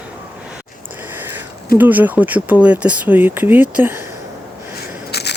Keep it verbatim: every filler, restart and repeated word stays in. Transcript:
Дуже хочу полити свої квіти.